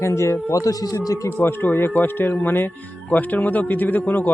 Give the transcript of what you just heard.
যে পথ শিশুর যে কী কষ্ট, এ কষ্টের মানে কষ্টের মতো পৃথিবীতে কোনো।